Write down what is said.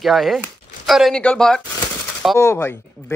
क्या है? अरे निकल बाहर। ओ भाई।